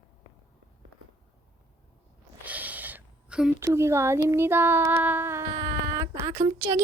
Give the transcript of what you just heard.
금쪽이가 아닙니다. 아, 금쪽이.